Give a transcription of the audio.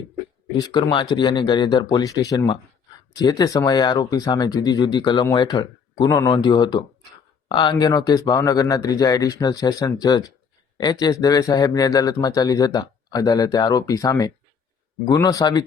દુષ્કર્મ આચર્યાની ગારિયાધાર પોલીસ સ્ટેશનમાં જે તે સમયે આરોપી સામે જુદી જુદી કલમો હેઠળ ગુનો નોંધ્યો હતો. આ અંગેનો કેસ ભાવનગરના ત્રીજા એડિશનલ સેશન જજ એચ.એસ. દવે સાહેબની અદાલતમાં ચાલી જતા અદાલતે આરોપી સામે ગુનો સાબિત.